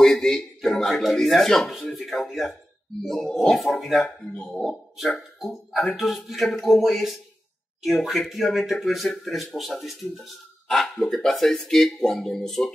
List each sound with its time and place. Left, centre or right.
0.0 s speech: centre